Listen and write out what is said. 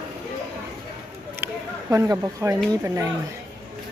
คนก็บ่ค่อยมีปานใดมื้อ